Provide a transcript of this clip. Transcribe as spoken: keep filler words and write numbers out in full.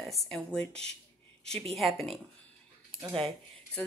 In which should be happening. Okay, so.